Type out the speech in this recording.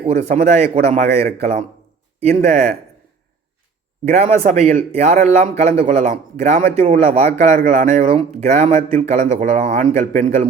ஒரு சமுதாய கூடமாக இருக்கலாம். இந்த கிராம சபையில் யாரெல்லாம் கலந்து கொள்ளலாம்? கிராமத்தில் உள்ள வாக்காளர்கள் அனைவரும் கிராமத்தில் கலந்து கொள்ளலாம். ஆண்கள், பெண்கள்.